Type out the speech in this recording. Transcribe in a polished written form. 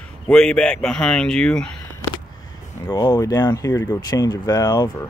Way back behind you and go all the way down here to go change a valve or